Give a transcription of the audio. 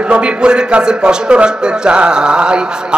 নবীপুরের কাছে প্রশ্ন রাখতে চাই।